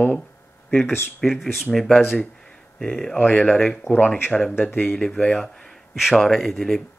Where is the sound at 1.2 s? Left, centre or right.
Centre.